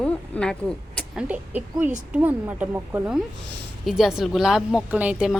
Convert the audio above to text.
నాకు అంటే ఎక్కువ ఇష్టం అన్నమాట మొక్కలు. ఇది అసలు గులాబీ మొక్కలు అయితే.